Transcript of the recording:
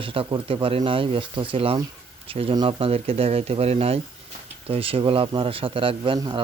সেটা করতে পারি নাই, ব্যস্ত ছিলাম, সেই জন্য আপনাদেরকে দেখাইতে পারি নাই। তো সেগুলো আপনারা সাথে রাখবেন। আর।